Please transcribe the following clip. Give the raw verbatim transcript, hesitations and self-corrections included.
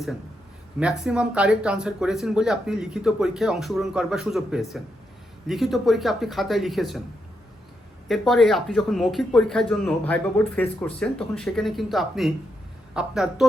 Maximum correct answer করেছেন বলে আপনি লিখিত পরীক্ষায় অংশগ্রহণ করবার সুযোগ পেয়েছেন। লিখিত পরীক্ষা আপনি খাতায় লিখেছেন। এরপরে আপনি যখন মৌখিক পরীক্ষার জন্য viva board face করছেন, তখন সেখানে কিন্তু আপনি আপনার।